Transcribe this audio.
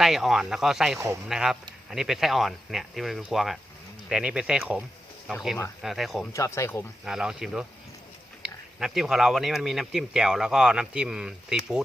ส้อ่อนแล้วก็ไส้ขมนะครับ อันนี้เป็นไส้อ่อนเนี่ยที่มันเป็นพวงอ่ะ แต่อันนี้เป็นไส้ขม ลองชิมไส้ขม ผมชอบไส้ขม ลองชิมดู น้ำจิ้มของเราวันนี้มันมีน้ำจิ้มแจ่วแล้วก็น้ำจิ้มซีฟู้ด